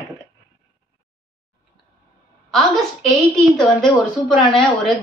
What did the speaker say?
August 18 வந்து ஒரு சூப்பரான ஒரு